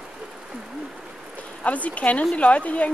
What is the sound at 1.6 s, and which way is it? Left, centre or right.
Speech, left.